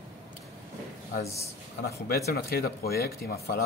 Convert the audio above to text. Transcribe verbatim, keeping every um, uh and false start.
אז אנחנו בעצם נתחיל את הפרויקט עם הפעלה.